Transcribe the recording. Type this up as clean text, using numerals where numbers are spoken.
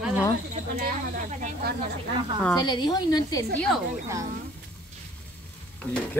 Se le dijo y no entendió. O sea.